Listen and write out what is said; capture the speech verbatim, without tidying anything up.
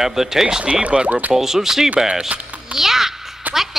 Have the tasty but repulsive sea bass. Yuck! What the